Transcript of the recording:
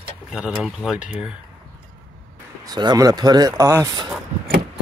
Got it unplugged here. So now I'm gonna put it off.